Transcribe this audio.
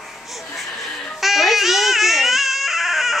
Where's Luke here?